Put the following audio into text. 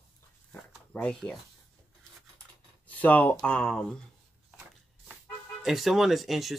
Right here. So, if someone is interested